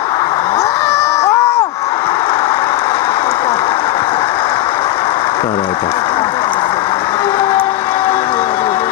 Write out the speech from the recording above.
さあ、ライト。